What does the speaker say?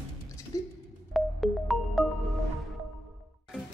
Chikitit.